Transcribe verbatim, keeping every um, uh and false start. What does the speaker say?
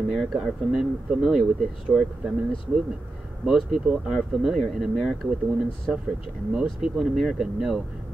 America are fam- familiar with the historic feminist movement. Most people are familiar in America with the women's suffrage, and most people in America know